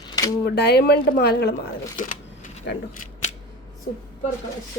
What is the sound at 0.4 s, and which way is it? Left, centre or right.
Speech, left.